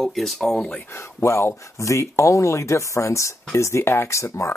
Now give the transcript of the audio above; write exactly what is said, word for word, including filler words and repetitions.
Is only. Well, the only difference is the accent mark.